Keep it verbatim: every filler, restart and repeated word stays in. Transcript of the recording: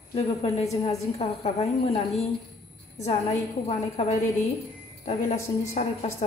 लोगोफोरनो जोंहा जिंखा हाखाबाय, मोनानि जानायखौ बानायखाबाय रेडि। दा बेलासिनि साराय पासथा।